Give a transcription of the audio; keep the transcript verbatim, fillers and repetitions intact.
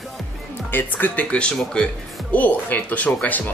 えー、作っていく種目を、えー、と紹介します。